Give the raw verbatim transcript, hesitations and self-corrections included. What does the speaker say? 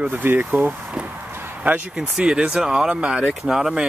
Of the vehicle. As you can see, it is an automatic, not a manual.